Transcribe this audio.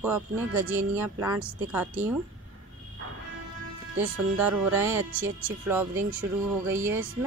अपने गजेनिया प्लांट्स दिखाती हूँ, कितने सुंदर हो रहे हैं। अच्छी अच्छी फ्लावरिंग शुरू हो गई है इसमें।